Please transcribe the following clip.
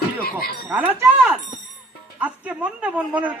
কালাচাঁদ, আজকে মনে মনের।